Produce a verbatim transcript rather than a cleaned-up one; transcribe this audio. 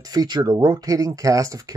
It featured a rotating cast of characters.